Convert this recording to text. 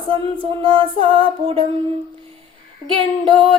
സുനാസാപുടം ഗണ്ഡോ.